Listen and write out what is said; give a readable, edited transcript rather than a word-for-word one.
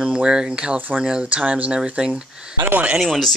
Where in California, the times and everything. I don't want anyone to see.